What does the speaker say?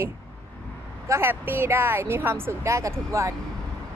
ก็ happy ได้มีความสุขได้กับทุกวัน